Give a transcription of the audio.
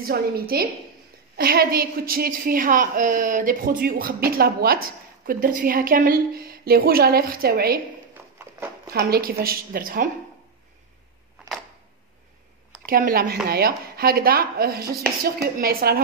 Limitée. هذه كنت شريت فيها des produits وخبيت la boîte، كنت درت فيها كامل les rouges à lèvres تاوعي. هاملي كيفاش درتهم كامل هنايا هكذا. Je suis sûre que ما يصرى.